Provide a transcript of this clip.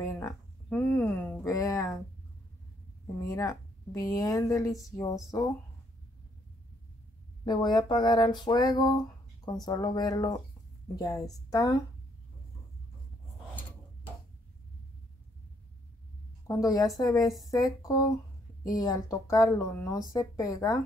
Avena. Vean. Mira, bien delicioso. Le voy a apagar al fuego. Con solo verlo ya está. Cuando ya se ve seco y al tocarlo no se pega.